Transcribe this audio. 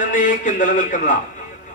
എന്നേക്കും നിലനിൽക്കുന്നതാണ്.